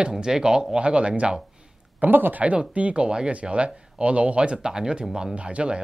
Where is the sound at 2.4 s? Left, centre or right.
Right.